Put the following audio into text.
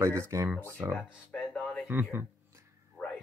play this game, so. Spend on it here. Right.